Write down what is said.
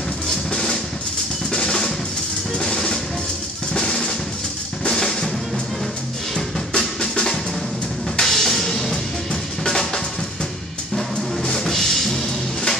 (no speech)